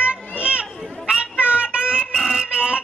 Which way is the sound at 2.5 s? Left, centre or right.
Right.